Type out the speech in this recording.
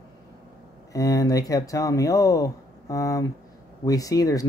And they kept telling me, oh, we see there's